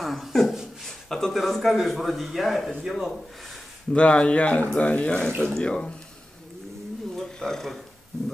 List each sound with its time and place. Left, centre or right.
0.0 s speech: centre
3.9 s a man's voice: centre
7.2 s a sound: centre